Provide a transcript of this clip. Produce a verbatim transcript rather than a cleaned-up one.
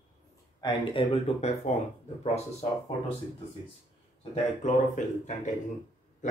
and able to perform the process of photosynthesis. So the chlorophyll containing